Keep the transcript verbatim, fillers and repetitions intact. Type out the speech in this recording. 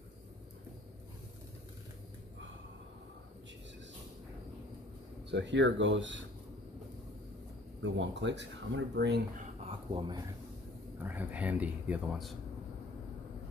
Oh, Jesus. So here goes the one clicks. I'm gonna bring Aquaman. I don't have handy the other ones.